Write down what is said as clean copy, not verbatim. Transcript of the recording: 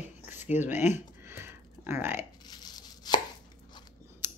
Excuse me. All right.